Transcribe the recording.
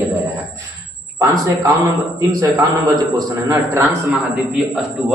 गया है। 551 number 351 number जो क्वेश्चन है ना, ट्रांस महाद्वीपीय।